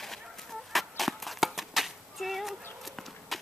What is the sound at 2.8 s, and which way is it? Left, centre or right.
Horse, centre.